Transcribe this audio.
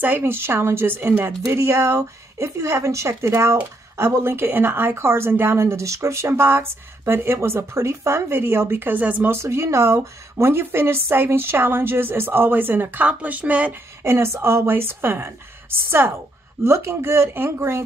Savings challenges in that video. If you haven't checked it out, I will link it in the iCards and down in the description box. But it was a pretty fun video because, as most of you know, when you finish savings challenges, it's always an accomplishment and it's always fun. So, looking good in green.